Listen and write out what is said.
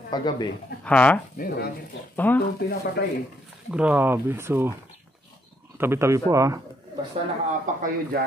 Paggabi. Ha? Meron. Ah? Ito pinapatay eh. Grabe. So, tabi-tabi po ah. Basta nakaapak kayo dyan.